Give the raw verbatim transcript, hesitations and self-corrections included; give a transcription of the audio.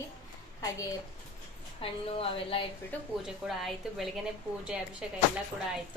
ಹಾಗೆ ಹಣ್ಣು ಅವೆಲ್ಲ ಇಟ್ಬಿಟ್ಟು ಪೂಜೆ ಕೂಡ ಆಯಿತು. ಬೆಳಗ್ಗೆನೆ ಪೂಜೆ, ಅಭಿಷೇಕ ಎಲ್ಲ ಕೂಡ ಆಯಿತು.